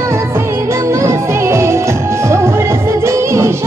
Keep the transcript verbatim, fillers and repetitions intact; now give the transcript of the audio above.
से रमसे।